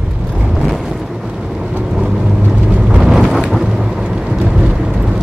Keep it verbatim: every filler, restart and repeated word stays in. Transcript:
(no speech)